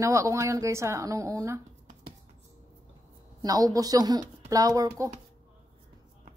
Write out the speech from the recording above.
Ginawa ko ngayon kaysa anong una. Naubos yung flour ko.